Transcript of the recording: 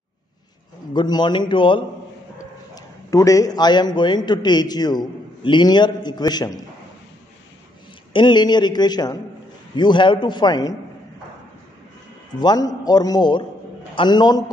Good morning to all. Today I am going to teach you linear equation. In linear equation, you have to find one or more unknown.